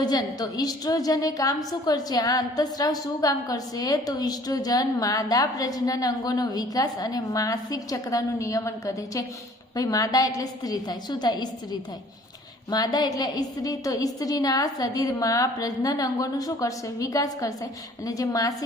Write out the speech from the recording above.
તો ઇસ્ટ્રોજન એ કામ શું કરશે? આ અંતઃસ્રાવ શું કામ કરશે? તો ઇસ્ટ્રોજન માદા પ્રજનન અંગોનો વિકાસ અને માસિક ચક્રનું નિયમન કરે છે. ભાઈ, માદા એટલે સ્ત્રી થાય. શું થાય? સ્ત્રી થાય. માદા એટલે સ્ત્રી. તો સ્ત્રીના શરીરમાં પ્રજનન અંગોનું શું કરશે? વિકાસ કરશે અને જે માસિક